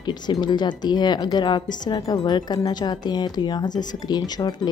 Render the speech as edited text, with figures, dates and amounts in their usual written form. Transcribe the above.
से मिल जाती है। अगर आप इस तरह का वर्क करना चाहते हैं तो यहाँ से स्क्रीनशॉट ले।